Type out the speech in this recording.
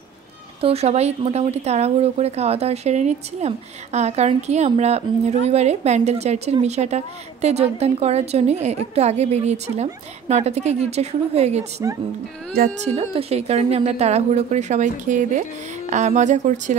তো সবাই মোটামুটি তাড়াহুড়ো করে খাওয়া দাওয়া সেরে নিচ্ছিলাম, কারণ কি আমরা রবিবারে ব্যান্ডেল চার্চের মিশাটাতে যোগদান করার জন্যে একটু আগে বেরিয়েছিলাম। 9টা থেকে গির্জা শুরু হয়ে যাচ্ছিলো, তো সেই কারণে আমরা তাড়াহুড়ো করে সবাই খেয়ে দিয়ে আর মজা করছিলাম।